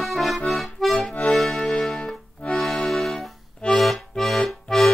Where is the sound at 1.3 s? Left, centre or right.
Centre.